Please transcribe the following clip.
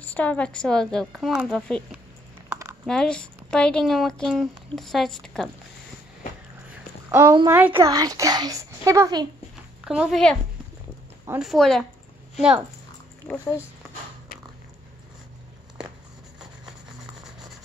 Starbucks logo. Come on, Buffy. Now just biting and licking the sides to come. Oh my god, guys. Hey, Buffy. Come over here. On the floor there. No. Buffy's.